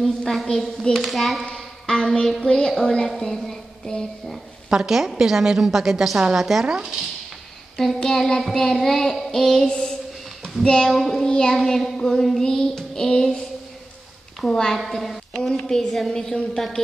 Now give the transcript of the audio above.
Un paquet de sal a Mercuri o la Terra? Terra. Per què pesa més un paquet de sal a la Terra? Perquè a la Terra és 10 i a Mercuri és 4. On pesa més un paquet?